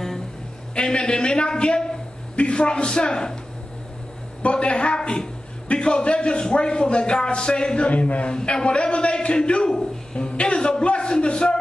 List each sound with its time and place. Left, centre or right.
0.7 s a man's voice: left
4.4 s a man's voice: left